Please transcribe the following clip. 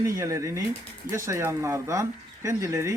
Yerlerini yaşayanlardan kendileri.